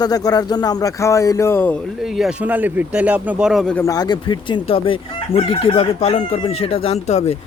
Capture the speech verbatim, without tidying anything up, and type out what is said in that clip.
তাজা করার জন্য আমরা খাওয়াই হইলো ইয়া সোনালি ফিড, তাহলে আপনার বড় হবে কেমন? আগে ফিড চিনতে হবে, মুরগি কীভাবে পালন করবেন সেটা জানতে হবে।